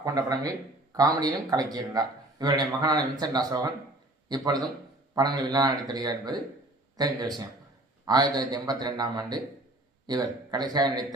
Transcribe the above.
போன்ற படங்களில் காமெடியிலும் கலக்கியிருந்தார். இவருடைய மகனான வின்சென்ட் அசோகன் இப்பொழுதும் படங்கள் வில்லனாக நடித்து வருகிறார் என்பது தெரிந்த விஷயம். 1982ஆம் ஆண்டு இவர் கடைசியாக நடித்த.